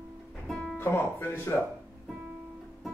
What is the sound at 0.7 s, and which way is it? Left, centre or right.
Speech, left.